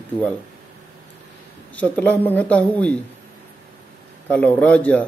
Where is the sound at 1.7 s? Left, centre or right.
Centre.